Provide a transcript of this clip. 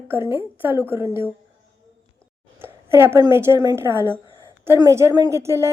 करणे चालू करून देऊ. अरे, आपण मेजरमेंट राहिलं तर मेजरमेंट घेतलेलं आहे.